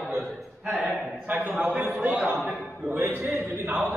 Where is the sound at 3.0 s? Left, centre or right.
Right.